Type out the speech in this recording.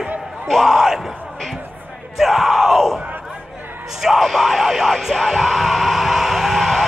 1, 2, show my your titties!